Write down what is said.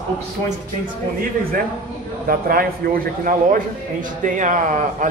Opções que tem disponíveis, né, da Triumph hoje aqui na loja. A gente tem a